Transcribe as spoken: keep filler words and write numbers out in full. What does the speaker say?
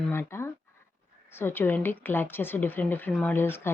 అనమాట. సో చూడండి, clutches different different models.